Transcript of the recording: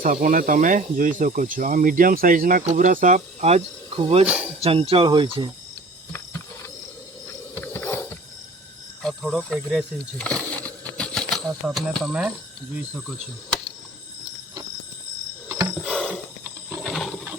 સાપોને તમે જોઈ શકો છો. આ મીડિયમ સાઇઝના કોબરા સાપ આજ ખૂબ જ ચંચળ હોય છે. આ થોડોક એગ્રેસિવ છે. આ સાપને તમે જોઈ શકો છો.